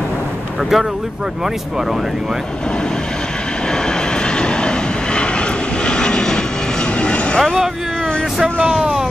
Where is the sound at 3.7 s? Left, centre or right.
Centre.